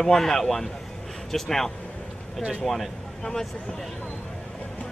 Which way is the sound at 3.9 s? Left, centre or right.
Centre.